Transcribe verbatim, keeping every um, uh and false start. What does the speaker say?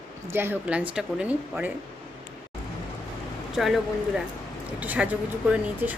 যাই হোক, লাঞ্চটা করে নিই পরে। চলো বন্ধুরা, একটু সাজুগুজু করে নিয়েছি।